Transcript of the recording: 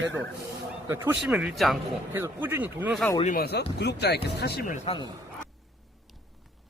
그래도 그 초심을 잃지 않고 계속 꾸준히 동영상을 올리면서 구독자의 사심을 사는.